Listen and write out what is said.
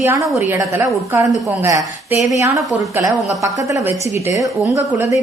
ஒரு இடத்துல உட்கார்ந்துக்கோங்க. தேவையான பொருட்களை உங்க பக்கத்துல வச்சுக்கிட்டு உங்க குலதெய்வ